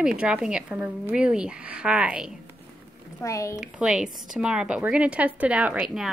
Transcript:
Be dropping it from a really high place tomorrow, but we're going to test it out right now.